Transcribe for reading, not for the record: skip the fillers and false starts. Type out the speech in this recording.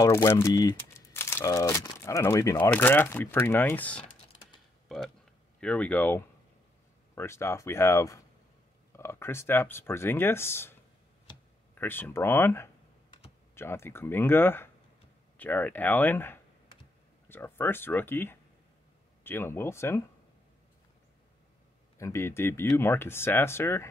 Wemby. I don't know, maybe an autograph would be pretty nice. But here we go. First off, we have Kristaps Porzingis, Christian Braun, Jonathan Kuminga, Jarrett Allen. There's our first rookie, Jalen Wilson. NBA debut, Marcus Sasser.